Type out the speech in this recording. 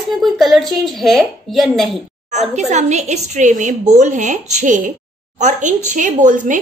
इसमें कोई colour change है या नहीं। आपके सामने इस ट्रे में बोल हैं 6 और इन 6 बोल्स में।